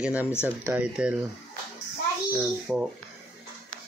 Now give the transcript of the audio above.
Lagyan namin subtitle. Ayan po.